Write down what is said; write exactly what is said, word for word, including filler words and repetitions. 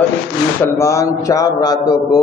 मुसलमान चार रातों को।